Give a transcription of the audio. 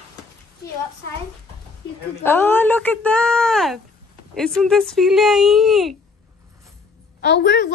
See you outside. You could go. Oh, look at that. Es un desfile ahí. Oh, we're